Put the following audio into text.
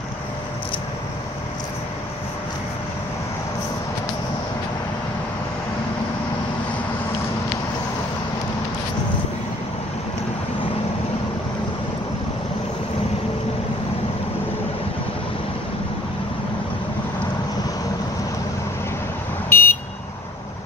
(no speech)